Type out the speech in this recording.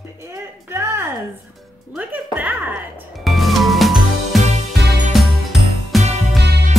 It does. Look at that.